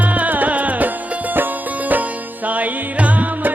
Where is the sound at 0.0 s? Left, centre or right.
Right.